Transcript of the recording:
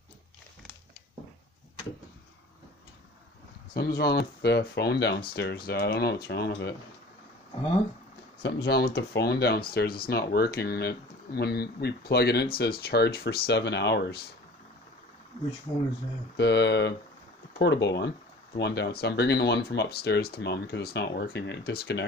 Something's wrong with the phone downstairs, though. I don't know what's wrong with it. Huh? Something's wrong with the phone downstairs. It's not working. When we plug it in, it says charge for 7 hours. Which phone is that? The portable one. The one downstairs. I'm bringing the one from upstairs to Mom because it's not working. It disconnected.